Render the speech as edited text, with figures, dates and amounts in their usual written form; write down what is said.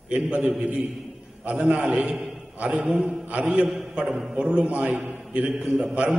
என்பது விதி. அதனாலே அறிவும் அறியப்படும் பொருளுமாய் இருக்கின்ற.